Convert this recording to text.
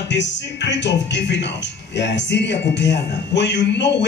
The secret of giving out. Ya, siri ya kupeana. When you know.